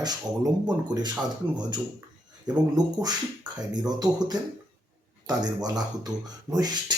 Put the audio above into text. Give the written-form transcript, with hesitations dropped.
অবলম্বন করে সাধন ভজন এবং লোকশিক্ষায় নিরত হতেন, তাদের বলা হতো নৈষ্ঠিক।